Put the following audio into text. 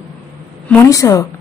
ମଣିଷ।